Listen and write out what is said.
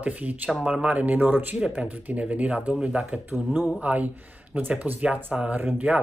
Poate fi cea mai mare nenorocire pentru tine venirea Domnului dacă tu nu ți-ai pus viața în rânduială.